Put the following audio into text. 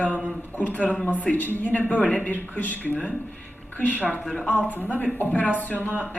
Dağı'nın kurtarılması için yine böyle bir kış günü, kış şartları altında bir operasyona.